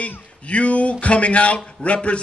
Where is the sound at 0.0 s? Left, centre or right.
Left.